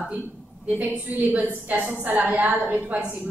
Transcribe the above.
D'effectuer les bonifications salariales rétroactivement.